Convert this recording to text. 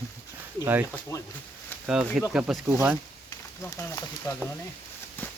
Kahit Kapaskuhan. Kahit Kapaskuhan. Ibang ka naman kasipagan eh.